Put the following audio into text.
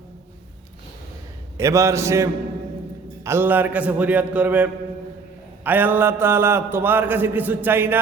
এবার সে আল্লাহর কাছে ফরিয়াদ করবে, আয় আল্লাহ তাআলা, তোমার কাছে কিছু চাই না।